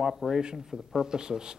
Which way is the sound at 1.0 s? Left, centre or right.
Right.